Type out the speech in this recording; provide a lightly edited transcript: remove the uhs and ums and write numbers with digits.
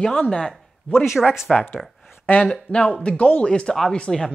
Beyond that, what is your X factor? And now the goal is to obviously have